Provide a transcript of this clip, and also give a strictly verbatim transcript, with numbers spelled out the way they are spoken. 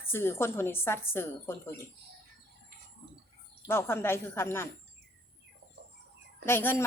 สื่อคนผู้นี้สัตย์สื่อคนผู้นี้ เว้าคำใดคือคำนั้น ได้เงิน